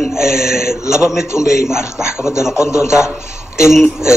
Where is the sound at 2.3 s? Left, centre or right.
Left.